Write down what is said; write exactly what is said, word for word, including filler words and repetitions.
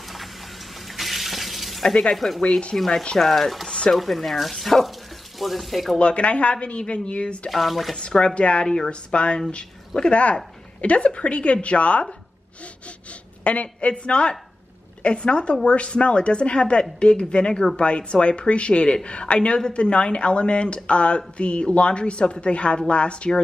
I think I put way too much uh, soap in there, so we'll just take a look. And I haven't even used um, like a Scrub Daddy or a sponge. Look at that. It does a pretty good job. And it, it's not, it's not the worst smell. It doesn't have that big vinegar bite, so I appreciate it. I know that the nine element, uh, the laundry soap that they had last year,